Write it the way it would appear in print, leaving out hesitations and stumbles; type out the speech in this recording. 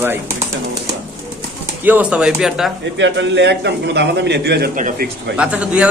ভাই। দেখছেন অবস্থা? কি অবস্থা ভাই পেয়ারটা? এই পেয়ারটা নিলে একদম কোনো দামাদামি নেই, 2000 টাকা ফিক্সড ভাই। বাচ্চাটা 2000।